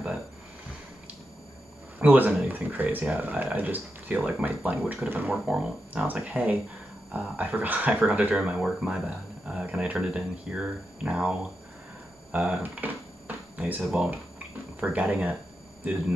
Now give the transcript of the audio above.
But it wasn't anything crazy. I just feel like my language could have been more formal. And I was like, hey, I forgot to turn my work, my bad. Can I turn it in here now? And he said, well, forgetting it is